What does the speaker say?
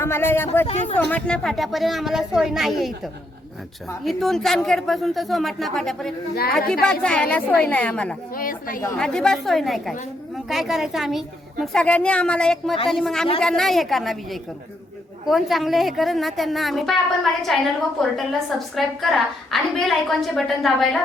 आम्हाला या बसची सोमाटणे फाट्यापर्यंत आम्हाला सोय नाही आहे इथं. इथून चांदखेड पासून तर सोमाटणा फाट्यापर्यंत अजिबात जायला सोय नाही आम्हाला, अजिबात सोय नाही. काय मग काय करायचं आम्ही? मग सगळ्यांनी आम्हाला एक मताने मग आम्ही त्यांना हे करणार, विजय करू. कोण चांगले हे करेल ना त्यांना आम्ही. कृपया आपण माझ्या चॅनल व पोर्टलला सबस्क्राईब करा आणि बेल आयकॉनचे बटन दाबायला.